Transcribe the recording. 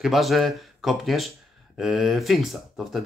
Chyba że kopniesz Finksa, to wtedy